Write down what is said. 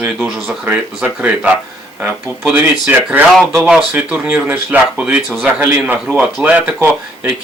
І дуже закрита. Подивіться, як Реал долав свій турнірний шлях, подивіться взагалі на гру Атлетико,